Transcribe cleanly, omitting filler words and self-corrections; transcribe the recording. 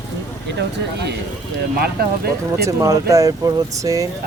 এটা হচ্ছে মালটা হবে, প্রথম হচ্ছে মালটা, এরপর হচ্ছে।